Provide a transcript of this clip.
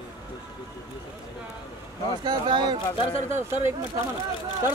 नमस्कार साहेब. Sir sir sir sir, एक minute थांबा ना सर.